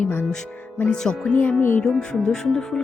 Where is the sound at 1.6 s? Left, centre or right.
Left.